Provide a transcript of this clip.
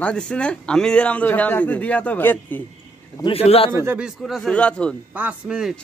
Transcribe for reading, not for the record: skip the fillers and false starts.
না দিচ্ছি না। আমি দিলাম তো। আপনি দিয়া তো ভাই। আপনি সোজা থুন। যে বিস্কুট আছে। সোজা থুন। 5 মিনিট।